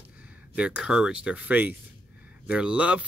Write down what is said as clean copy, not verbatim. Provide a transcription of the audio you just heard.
their courage, their faith, their love.